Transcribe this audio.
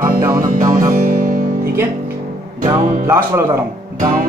Up down up down up, ठीक है, down, last वाला बता रहा हूँ, डाउन।